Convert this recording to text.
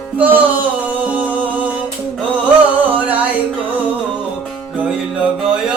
গো ও রাই গো রইল গো।